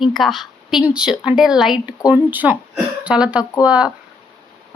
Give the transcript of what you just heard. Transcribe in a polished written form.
ఇంకా పించ్ అంటే లైట్ కొంచెం చాలా తక్కువ.